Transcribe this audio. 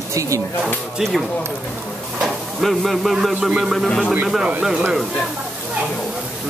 튀김. 튀김.